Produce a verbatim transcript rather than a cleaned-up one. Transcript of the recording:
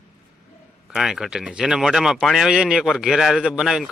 કાંઈ ઘટે નહીં. જેને મોઢામાં પાણી આવી જાય ને, એકવાર ઘેરે આ રીતે બનાવીને.